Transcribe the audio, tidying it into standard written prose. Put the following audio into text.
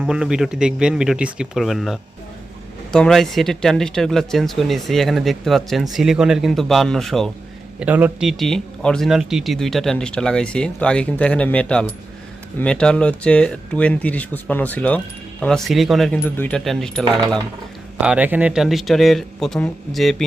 সম্পূর্ণ ভিডিওটি দেখবেন, ভিডিওটি স্কিপ করবেন না। তো আমরা এই সেটের ট্রানজিস্টারগুলো চেঞ্জ করে নিয়েছি। এখানে দেখতে পাচ্ছেন সিলিকনের কিন্তু 5200, এটা হলো TT, original TT, দুইটা ট্রানজিস্টার লাগাইছি। তো আগে কিন্তু এখানে মেটাল হচ্ছে 2N3055 ছিল, আমরা সিলিকনের কিন্তু দুইটা ট্রানজিস্টার লাগালাম। আর এখানে ট্রানজিস্টারের প্রথম যে